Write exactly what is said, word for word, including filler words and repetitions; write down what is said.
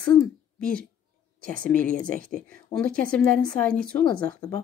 bir kəsim eləyəcəkdir. Onda kəsimlərin sayı neçə olacaqdır? Bax,